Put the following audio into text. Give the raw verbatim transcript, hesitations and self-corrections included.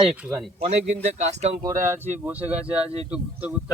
একটুখানি। অনেকদিন থেকে কাজ কাম করে আছি, বসে গেছে আছি, একটু ঘুরতে ঘুরতে।